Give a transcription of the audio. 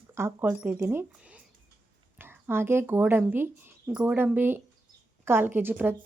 ಹಾಕ್ಕೊಳ್ತಿದ್ದೀನಿ. ಹಾಗೆ ಗೋಡಂಬಿ 1/4 kg. ಪ್ರತಿ.